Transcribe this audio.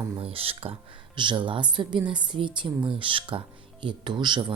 Мишка. Жила собі на світі мишка, і дуже вона.